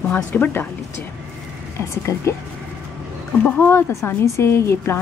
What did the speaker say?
वहाँ उसके ऊपर डाल लीजिए ऐसे करके। बहुत आसानी से ये प्लांट।